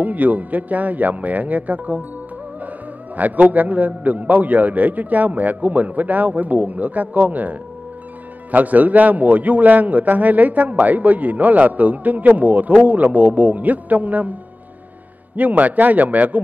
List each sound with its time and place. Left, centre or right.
0.0 s a man's voice: right
3.2 s a man's voice: right
15.3 s a man's voice: right